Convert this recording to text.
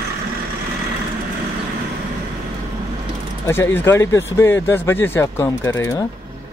अच्छा, इस गाड़ी पे सुबह 10 बजे से आप काम कर रहे हो? हाँ?